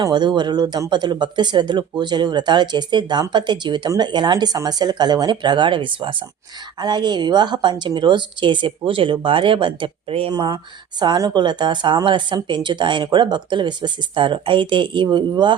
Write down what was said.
వధూవరులు దంపతులు భక్తి శ్రద్ధలు పూజలు వ్రతాలు చేస్తే దాంపత్య జీవితంలో ఎలాంటి సమస్యలు కలవని ప్రగాఢ విశ్వాసం. అలాగే వివాహ పంచమి రోజు చేసే పూజలు భార్యాభర్త ప్రేమ, సానుకూలత, సామరస్యం పెంచుతాయని కూడా భక్తులు విశ్వసిస్తారు. అయితే ఈ వివాహ